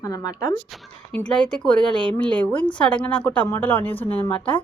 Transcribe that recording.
అనమాట. ఇంట్లో అయితే కూరగాయలు ఏమీ లేవు. ఇంక సడన్గా నాకు టమాటాలు, ఆనియన్స్ ఉన్నాయన్నమాట.